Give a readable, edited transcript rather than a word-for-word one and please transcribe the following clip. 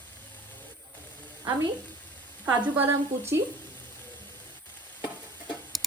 আমি কাজু বাদাম কুচি।